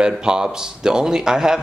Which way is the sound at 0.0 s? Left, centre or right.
Centre.